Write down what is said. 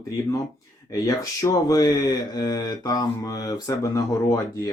Потрібно. Якщо ви там в себе на городі.